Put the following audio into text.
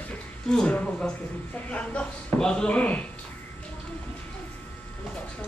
Sarap na Andok's. Baso lang ano. Andok's.